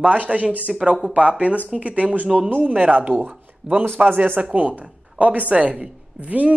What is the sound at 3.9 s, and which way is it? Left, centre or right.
Speech, right.